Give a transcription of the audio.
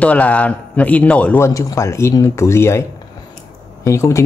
Tôi là nó in nổi luôn chứ không phải là in kiểu gì ấy. Thì cũng chính.